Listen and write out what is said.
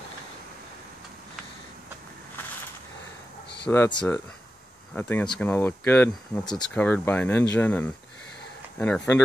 So that's it. I think it's gonna look good once it's covered by an engine and our fender.